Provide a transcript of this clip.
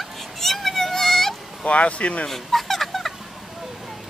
Ih, beneran. Kok asin ini?